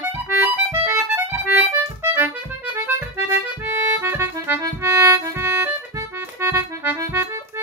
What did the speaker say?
(no speech)